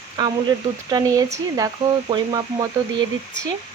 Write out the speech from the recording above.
আমুলের দুধটা নিয়েছি, দেখো পরিমাপ মতো দিয়ে দিচ্ছি।